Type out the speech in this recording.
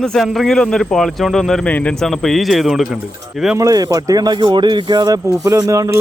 ഇന്ന് സെൻട്രിങ്ങിൽ ഒന്നൊരു പാളിച്ചുകൊണ്ട് വന്നൊരു മെയിന്റെനൻസ് ആണ് ഇപ്പോൾ ഈ ചെയ്തുകൊണ്ടിരിക്കുന്നുണ്ട്. ഇത് നമ്മൾ പട്ടിക ഉണ്ടാക്കി ഓടിയിരിക്കാതെ പൂപ്പിൽ വന്നുകൊണ്ടുള്ള.